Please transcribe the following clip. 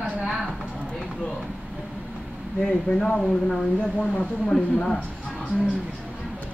டேய், இப்போ என்ன உங்களுக்கு நான் எங்கேயா போகணுமா? தூக்க மாட்டீங்களா? ம்.